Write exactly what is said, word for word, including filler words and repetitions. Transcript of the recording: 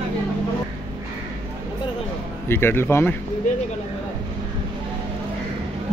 ये cattle farm है।